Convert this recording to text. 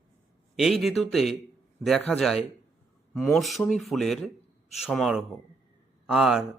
এই ঋতুতে দেখা যায় মরশুমি ফুলের সমারোহ। আর।